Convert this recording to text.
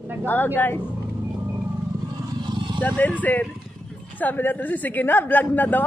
Hello guys. Sa Elsin. Sabi natin si sige na, vlog na daw.